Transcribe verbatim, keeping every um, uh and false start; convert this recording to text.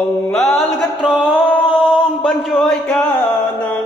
La lgat trong ban choi ka nang.